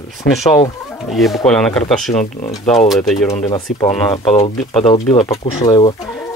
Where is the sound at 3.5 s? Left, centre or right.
Centre.